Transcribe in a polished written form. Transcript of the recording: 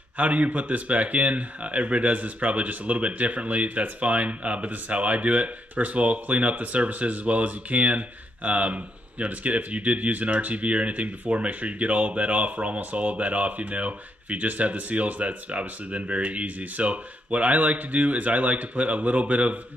How do you put this back in? Everybody does this probably just a little bit differently. That's fine, but this is how I do it. First of all, clean up the surfaces as well as you can. You know, just get, if you did use an RTV or anything before, make sure you get all of that off or almost all of that off. You know, if you just have the seals, that's obviously then very easy. So what I like to do is I like to put a little bit of